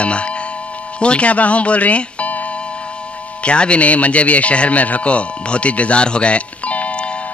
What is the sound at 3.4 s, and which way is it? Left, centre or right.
A man's voice, left.